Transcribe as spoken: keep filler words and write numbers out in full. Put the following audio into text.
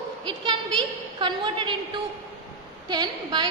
It can be converted into ten by.